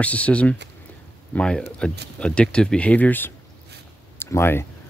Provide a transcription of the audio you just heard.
Narcissism, my addictive behaviors, my